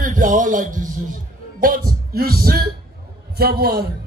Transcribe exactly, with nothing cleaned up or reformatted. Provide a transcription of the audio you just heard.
They are all like disease. But you see, February.